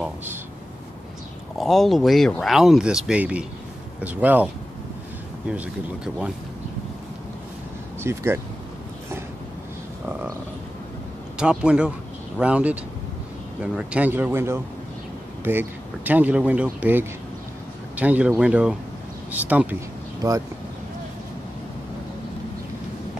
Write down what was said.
Walls. All the way around this baby as well. Here's a good look at one. So you've got top window rounded, then rectangular window, big, rectangular window, big, rectangular window, stumpy, but.